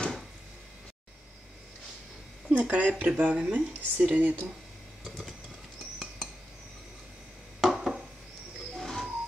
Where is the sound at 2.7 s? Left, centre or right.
Right.